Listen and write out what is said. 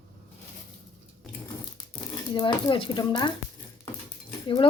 இதை வறுத்து வச்சுக்கிட்டோம்னா எவ்வளோ.